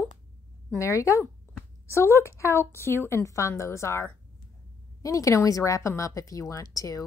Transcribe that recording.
And there you go. So look how cute and fun those are. And you can always wrap them up if you want to.